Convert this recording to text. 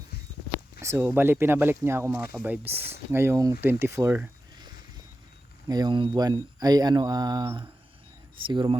So bali pinabalik niya ako, mga ka-vibes, ngayong 24 ngayong buwan ay ano, siguro mga